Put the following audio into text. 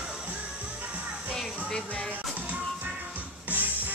There's your big bag.